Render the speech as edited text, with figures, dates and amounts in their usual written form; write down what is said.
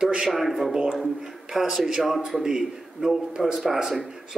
Durchschein verboten, passage interdit, no trespassing. So.